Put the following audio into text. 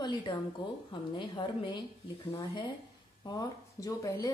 वाली टर्म को हमने हर में लिखना है और जो पहले।